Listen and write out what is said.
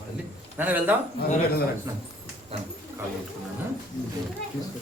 నాన్న వెళ్దాం. కాలు ముట్టుకున్నానా?